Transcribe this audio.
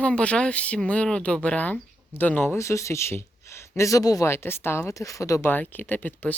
Вам бажаю всім миру, добра. До нових зустрічей. Не забувайте ставити вподобайки та підписуватися.